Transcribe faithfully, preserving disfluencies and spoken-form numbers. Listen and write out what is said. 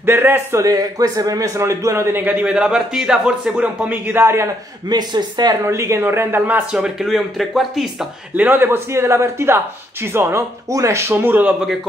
Del resto le, queste per me sono le due note negative della partita, forse pure un po' Mkhitaryan messo esterno lì che non rende al massimo perché lui è un trequartista. Le note positive della partita ci sono, una è Shomurodov che